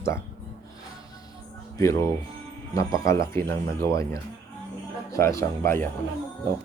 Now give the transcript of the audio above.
Pero napakalaki ng nagawa niya sa isang bayan. No?